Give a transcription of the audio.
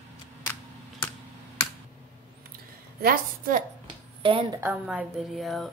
That's the end of my video.